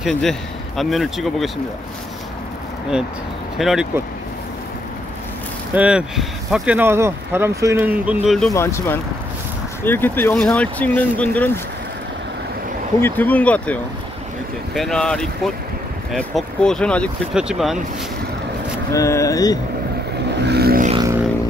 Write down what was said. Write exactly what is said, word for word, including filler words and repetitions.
이렇게 이제 앞면을 찍어 보겠습니다. 예, 개나리꽃. 예, 밖에 나와서 바람 쏘이는 분들도 많지만 이렇게 또 영상을 찍는 분들은 보기 드문 것 같아요. 이렇게 개나리꽃, 예, 벚꽃은 아직 들폈지만, 예, 이